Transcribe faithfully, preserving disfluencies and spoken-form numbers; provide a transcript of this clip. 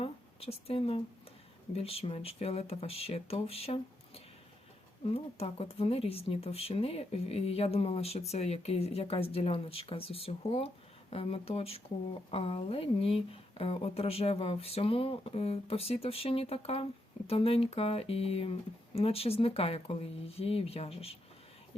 Частина більш-менш, фіолетова ще товща. Ну, так, от вони різні товщини. Я думала, що це який, якась діляночка з усього моточку, але ні. От рожева всьому, по всій товщині така тоненька і наче зникає, коли її в'яжеш.